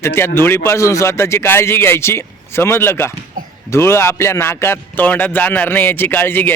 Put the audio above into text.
तर त्या धुळीपासून स्वतःची काळजी घ्यायची, समजलं का? धूळ आपल्या नाकात तोंडात जाणार नाही याची काळजी घ्यायची.